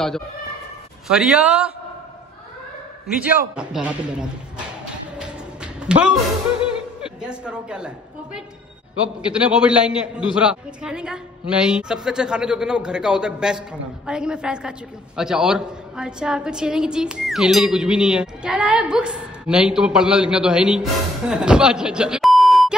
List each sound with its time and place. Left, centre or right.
1.0 s a woman's voice: centre
3.1 s a woman's voice: centre
5.2 s a sound: centre
7.0 s a man's voice: centre